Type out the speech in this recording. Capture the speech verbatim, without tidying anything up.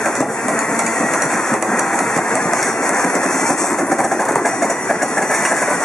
(no speech)